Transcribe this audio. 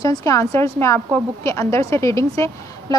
के आंसर्स मैं आपको बुक के अंदर से रीडिंग से।